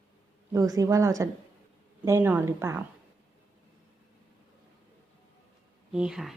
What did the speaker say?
ดูซิว่าเราจะ ได้นอนหรือเปล่า นี่ค่ะ